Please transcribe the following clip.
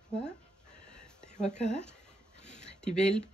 Hva? Det var godt. De.